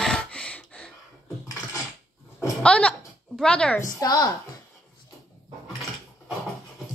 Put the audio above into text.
Oh no, brother, stop.